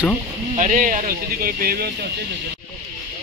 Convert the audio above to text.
अरे यार, होती थी कोई पे।